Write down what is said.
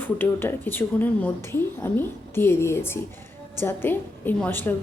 ফুটে ওঠার কিছুক্ষণের মধ্যেই আমি দিয়ে দিয়েছি, যাতে এই মশলা।